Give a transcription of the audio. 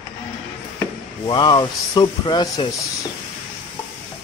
Wow, so precious.